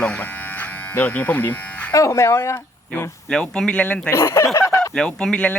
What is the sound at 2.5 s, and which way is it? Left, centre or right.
Speech, left.